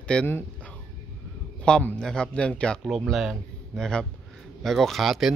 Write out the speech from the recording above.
เต็นท์ คว่ำนะครับ เนื่องจากลมแรงนะครับ แล้วก็ขาเต็นท์